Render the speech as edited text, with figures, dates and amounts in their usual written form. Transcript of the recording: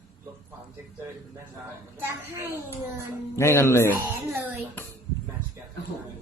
จะให้เงิน ให้เงินเลย แสนเลย match กัน